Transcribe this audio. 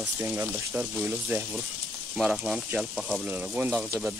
İstəyən qardaşlar buyurub, zəng vurub, maraqlanıb gəlib baxa bilərlər. Qoyun da Ağcabədi.